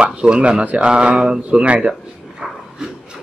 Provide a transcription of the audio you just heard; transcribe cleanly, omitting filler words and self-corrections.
Bạn xuống là nó sẽ xuống ngay thôi ạ.